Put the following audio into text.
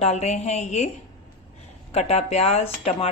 डाल रहे हैं ये कटा प्याज, टमाटर।